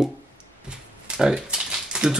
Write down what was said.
Allez. De